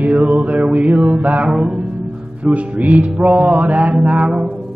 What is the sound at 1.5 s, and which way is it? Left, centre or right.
Mantra, centre.